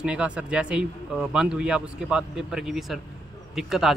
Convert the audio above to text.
का सर जैसे ही बंद हुई अब उसके बाद पेपर की भी सर दिक्कत आ।